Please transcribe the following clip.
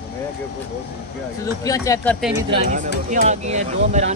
सुजुकियाँ check करते हैं जी, सुजुकियाँ आ गई हैं दो मेहरान।